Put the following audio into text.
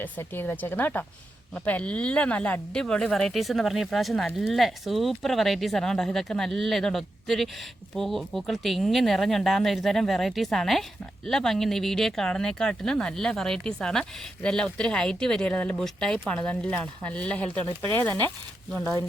Set ചെയ്ത് വെച്ചേക്കുന്നത് കേട്ടോ. അപ്പോൾ എല്ലാം നല്ല അടിപൊളി വെറൈറ്റീസ് എന്ന് പറഞ്ഞാൽ ഇപ്രാവശ്യം നല്ല സൂപ്പർ വെറൈറ്റീസാണ് കേട്ടോ. ഇതൊക്കെ നല്ല ഇതുണ്ട്, ഒത്തിരി പൂക്കൾ തിങ്ങി നിറഞ്ഞുണ്ടാകുന്ന ഒരു തരം വെറൈറ്റീസാണേ. നല്ല ഭംഗി, ഈ വീഡിയോ കാണുന്നേക്കാട്ടിലും നല്ല വെറൈറ്റീസാണ്. ഇതെല്ലാം ഒത്തിരി ഹൈറ്റ് വരികയില്ല, നല്ല ബുഷ് ടൈപ്പാണ്. ഇതെല്ലാം നല്ല ഹെൽത്താണ്. ഇപ്പോഴേ തന്നെ ഇതുണ്ടോ.